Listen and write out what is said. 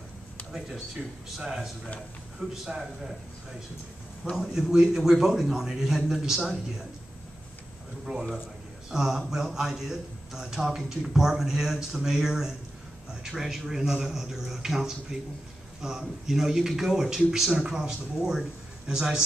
I think there's two sides of that. Who decided that, basically? Well, if we're voting on it, it hadn't been decided yet. Who brought it up, I guess? Well, I did, talking to department heads, the mayor, and treasury, and other council people. You know, you could go a 2% across the board. As I